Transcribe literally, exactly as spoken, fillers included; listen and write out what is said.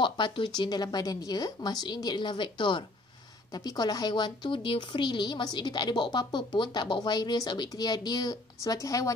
Patogen dalam badan dia, maksudnya dia adalah vektor. Tapi kalau haiwan tu dia freely, maksudnya dia tak ada bawa apa-apa pun, tak bawa virus atau bakteria, dia sebagai haiwan.